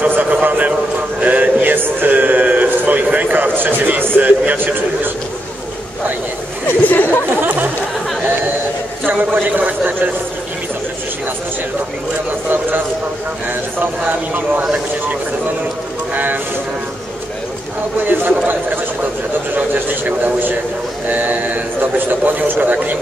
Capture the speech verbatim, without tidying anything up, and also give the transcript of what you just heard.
W Zakopanem jest w Twoich rękach. Trzecie miejsce. Jak się czujesz? Fajnie. E, chciałbym podziękować tutaj przede wszystkim kibicom, że przyszli na skocznię, że dopingują nas cały czas, e, że są z nami mimo tego ciężkiego sezonu. E, a ogólnie w Zakopanem skacze się dobrze. Dobrze, że chociaż dzisiaj udało się e, zdobyć to podium. Szkoda Klimka.